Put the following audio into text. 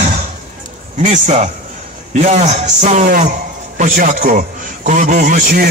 Міста. Я з самого початку, коли був вночі.